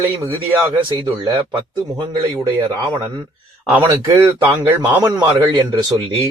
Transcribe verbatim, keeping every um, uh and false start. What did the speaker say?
மிகுதியாக செய்துள்ள பத்து முகங்களையுடைய இராவணன் அவனுக்கு தாங்கள் மாமன்மார்கள் என்று சொல்லி.